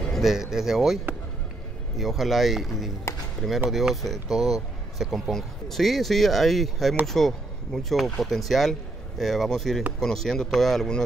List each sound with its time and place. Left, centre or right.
0.1 s speech: centre